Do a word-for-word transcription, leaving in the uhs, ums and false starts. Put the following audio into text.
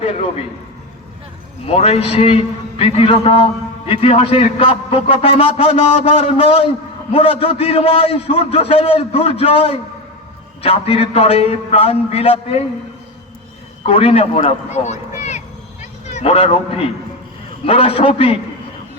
রবি। মোরাই সেই প্রীতিলতা, ইতিহাসের কাব্য কথা মাথা না আবার নয়, মোরা জ্যোতির্ময় সূর্য সেনের দুর্জয়। জাতির তরে প্রাণ বিলাতে করি না মোরা ভয়। মোরা রফিক, মোরা শফিক।